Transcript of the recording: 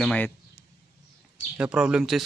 आहेत. या प्रॉब्लेमचे.